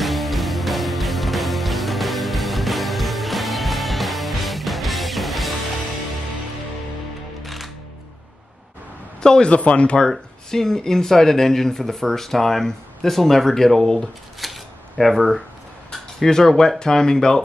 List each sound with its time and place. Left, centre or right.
0.0 s music: centre
7.4 s music: centre
9.2 s a man's voice: centre
9.5 s speech: left
10.5 s speech: centre
14.4 s shuffling cards: centre
16.2 s speech: centre